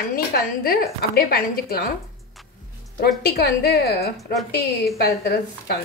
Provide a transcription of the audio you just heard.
தண்ணி கலந்து அப்படியே பிணைஞ்சிக்கலாம். ரொட்டிக்கு வந்து ரொட்டி பதத்தில்.